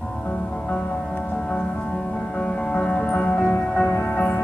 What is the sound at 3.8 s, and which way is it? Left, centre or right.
Music, left.